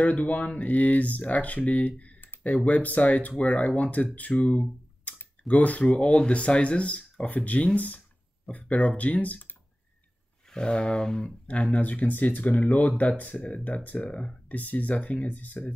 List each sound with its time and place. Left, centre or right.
0.0 s speech: left
10.5 s speech: centre
11.2 s speech: left